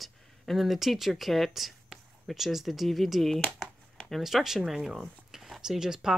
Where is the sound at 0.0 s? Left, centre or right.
Centre.